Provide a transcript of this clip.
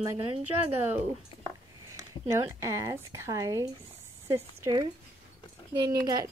Lego Ninjago, known as Kai's sister. Then you got